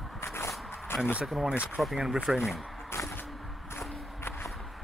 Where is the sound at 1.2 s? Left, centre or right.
Centre.